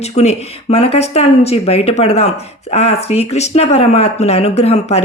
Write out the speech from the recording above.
మన కష్టాల నుంచి బయటపడదాం. ఆ శ్రీకృష్ణ పరమాత్మని అనుగ్రహం.